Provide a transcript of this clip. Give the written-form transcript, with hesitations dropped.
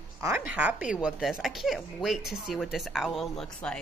I'm happy with this. I can't wait to see what this owl looks like.